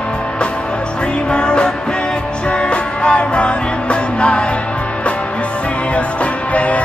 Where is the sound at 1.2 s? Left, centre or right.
Centre.